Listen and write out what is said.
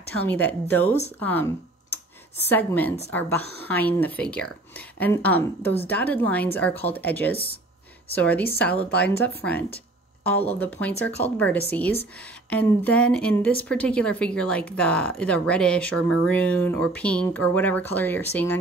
Tell me that those segments are behind the figure. And those dotted lines are called edges. So are these solid lines up front. All of the points are called vertices. And then in this particular figure, like the reddish or maroon or pink or whatever color you're seeing on